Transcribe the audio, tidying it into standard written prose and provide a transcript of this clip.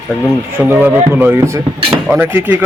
একদম সুন্দরভাবে খোলা হয়ে গেছে। অনেকে কি